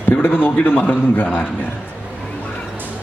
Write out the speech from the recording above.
ഇവിടെ ഇപ്പോൾ നോക്കിയിട്ട് മരമൊന്നും കാണാനില്ല.